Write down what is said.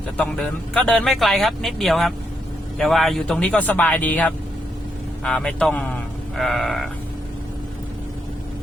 จะต้องเดินก็เดินไม่ไกลครับ นิดเดียวครับ แต่ว่าอยู่ตรงนี้ก็สบายดีครับ ไม่ต้อง